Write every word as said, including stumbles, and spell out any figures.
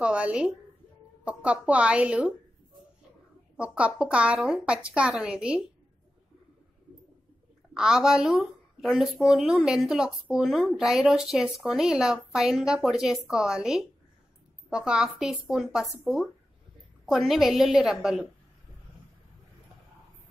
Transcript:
కోవాలి. ఒక cup oil, ఒక కప్పు కారం, పచ్చికారం ఇది, ఆవాలు రెండు స్పూన్లు, మెంతులు ఒక spoon dry roast చేసుకొని ఇలా ఫైన్గా పొడి చేసుకోవాలి. ఒక half tea spoon పసుపు, కొన్ని వెల్లుల్లి రెబ్బలు.